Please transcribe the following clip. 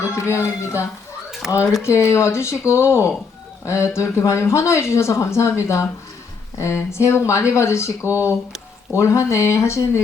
김혜영입니다. 이렇게 와주시고 또 이렇게 많이 환호해 주셔서 감사합니다. 새해 복 많이 받으시고 올 한 해 하시는 일.